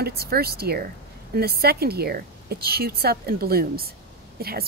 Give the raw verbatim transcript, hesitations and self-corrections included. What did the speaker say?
Its first year. In the second year, it shoots up and blooms. It has